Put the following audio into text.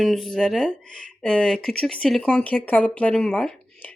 Gördüğünüz üzere küçük silikon kek kalıplarım var.